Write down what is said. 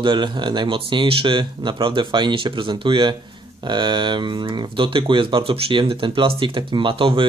Model najmocniejszy, naprawdę fajnie się prezentuje. W dotyku jest bardzo przyjemny ten plastik, taki matowy.